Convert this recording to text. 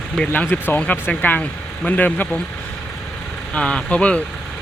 เบสหลัง 12 ครับเสียงกลางเหมือนเดิมครับผม power